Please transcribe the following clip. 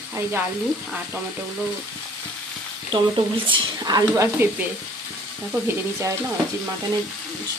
আর এই যে আলু আর টমেটোগুলো, টমেটো বলছি, আলু আর পেঁপে দেখো ভেজে নিচ্ছি। আর না মাটনের।